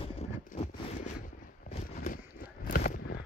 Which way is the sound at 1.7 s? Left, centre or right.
Left.